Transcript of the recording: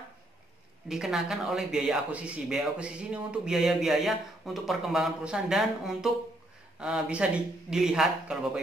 dikenakan oleh biaya akuisisi. Biaya akuisisi ini untuk biaya-biaya untuk perkembangan perusahaan dan untuk bisa dilihat kalau Bapak